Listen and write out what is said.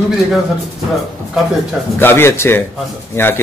भी देखा सर, काफी अच्छा है। काफी अच्छे हैं। हाँ सर। यहाँ के।